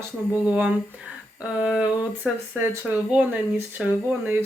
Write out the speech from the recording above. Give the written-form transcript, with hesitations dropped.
Було. Оце все червоне, ніс червоний.